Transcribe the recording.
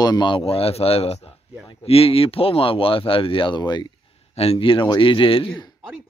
My wife over. Yeah. You pulled my wife over the other week, and you know what you did? I didn't.